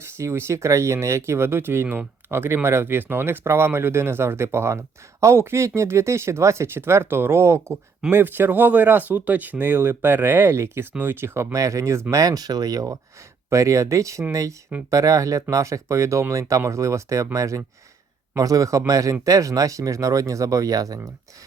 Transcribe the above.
Усі країни, які ведуть війну, окрім РФ, звісно, у них з правами людини завжди погано. А у квітні 2024 року ми в черговий раз уточнили перелік існуючих обмежень і зменшили його. Періодичний перегляд наших повідомлень та можливих обмежень теж наші міжнародні зобов'язання.